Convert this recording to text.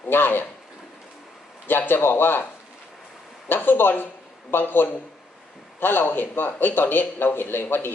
ง่ายอ่ะ อยากจะบอกว่า นักฟุตบอลบางคน ถ้าเราเห็นว่าเอ้ยตอนนี้เราเห็นเลยว่าดี